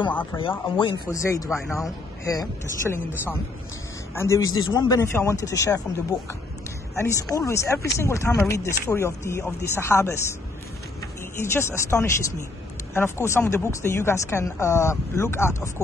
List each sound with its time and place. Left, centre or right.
0.0 s speech: centre
0.4 s speech: centre
1.5 s speech: centre
2.9 s speech: centre
4.5 s a man's voice: left
4.7 s speech: centre
11.3 s speech: centre